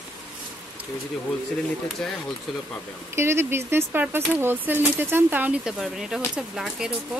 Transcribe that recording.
কেউ যদি হোলসেলে নিতে চায় হোলসেলও পাবে। কেউ যদি বিজনেস পারপাসে হোলসেল নিতে চান তাও নিতে পারবেন। এটা হচ্ছে ব্ল্যাকের উপর।